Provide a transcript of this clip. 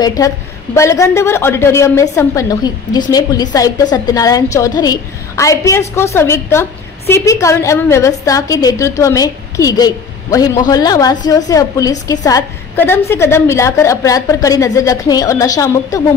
बैठक बालगंधर्व ऑडिटोरियम में संपन्न हुई, जिसमें पुलिस आयुक्त सत्यनारायण चौधरी IPS को संयुक्त CP कानून एवं व्यवस्था के नेतृत्व में की गई। वहीं मोहल्ला वासियों से अब पुलिस के साथ कदम से कदम मिलाकर अपराध पर कड़ी नजर रखने और नशा मुक्त।